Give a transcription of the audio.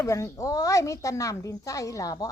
โอ้ย มีแต่น้ำดินทรายอีหล่าบ่